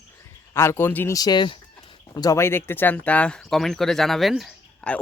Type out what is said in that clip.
আর কোন জিনিসের জবাই দেখতে চান তা কমেন্ট করে জানাবেন। আর।